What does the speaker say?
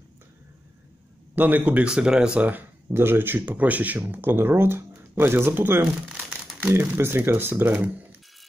Данный кубик собирается даже чуть попроще, чем Corner Rod. Давайте запутаем и быстренько собираем.